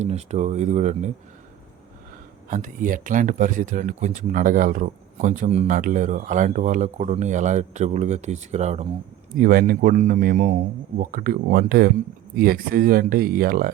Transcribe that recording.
Next ఇది కూడా అండి. అంతే ఎట్లాంటి పరిస్థితులు అండి, కొంచెం నడగలరు, కొంచెం నడలేరు, అలాంటి వాళ్ళకు కూడా ఎలా ట్రిపుల్గా తీసుకురావడము, ఇవన్నీ కూడా మేము ఒకటి అంటే ఈ ఎక్సర్సైజ్ అంటే ఎలా.